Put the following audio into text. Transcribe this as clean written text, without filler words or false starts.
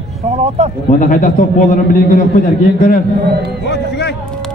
Уонна хайдах туох буоларын билин көрүөхпүт, эргийэн көрөр.